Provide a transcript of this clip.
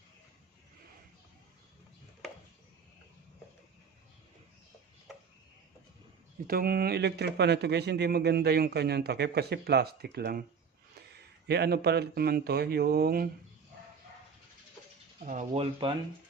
Itong electric fan na to guys, hindi maganda yung kanyang takip kasi plastic lang. Eh ano pala naman to, yung wall fan.